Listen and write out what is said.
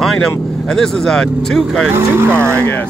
Behind him, and this is a two car, I guess.